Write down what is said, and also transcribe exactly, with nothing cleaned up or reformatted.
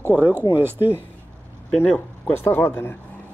Correu com este pneu, com esta roda, né?